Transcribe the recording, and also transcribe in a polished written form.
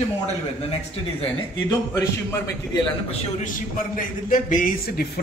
Model വരുന്നത് next design, ഇതും ഒരു ഷിമ്മർ മെറ്റീരിയൽ ആണ്. പക്ഷെ ഒരു ഷിമ്മറിന്റെ ഇതിന്റെ ബേസ് ഡിഫറെന്റ്.